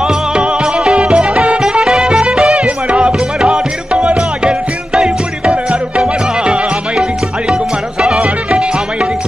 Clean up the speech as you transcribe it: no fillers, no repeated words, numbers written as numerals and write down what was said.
குமரா குமரா திருக்குமரா என் சிந்தை குடிகொட அருள் குமரா. அமைதி அளிக்கும் அரசாள் அமைதி.